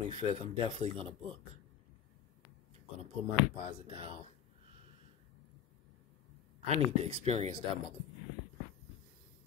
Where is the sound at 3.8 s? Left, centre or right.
Centre.